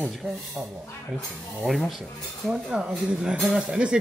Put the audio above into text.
もう時間、あ、もうあれですよね。終わりましたよね。あ、開けてくださいましたね。